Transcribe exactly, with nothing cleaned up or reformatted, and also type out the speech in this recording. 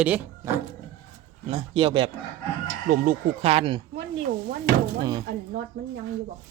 เด้นะ นะเกี่ยวแบบ ล้มลุกคลุกคลาน ม้วนนิ้วม้วนนิ้วม้วน อืม อันน็อตมันยังอยู่บ่